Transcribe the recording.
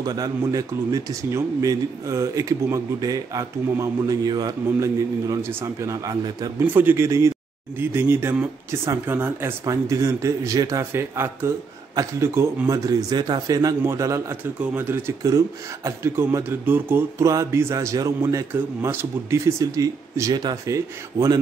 Daal mu nekk lu métti ci ñoom, mais équipe bu mag du dee, à tout moment mun nañu yeewaat. Moom lañ leen indiloon ci championnat Angleterre. Bu ñu fa jógee, dañuy dem ci championnat Espagne, diggante Getafe ak Atlético Madrid. Getafe nag moo dalal Atlético Madrid ci këram. Atlético Madrid dóor ko 3 buts à 0, mu nekk match bu difficile ci Getafe wane.